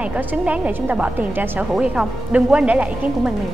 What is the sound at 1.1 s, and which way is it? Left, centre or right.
Speech, right.